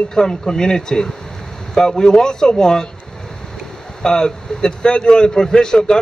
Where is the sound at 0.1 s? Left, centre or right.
Left.